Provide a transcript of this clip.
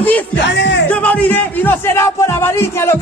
Yo moriré y no será por avaricia. Lo